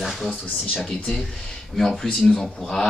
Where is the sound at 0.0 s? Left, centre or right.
Centre.